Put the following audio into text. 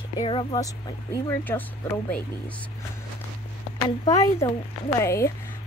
care of us when we were just little babies. And by the way,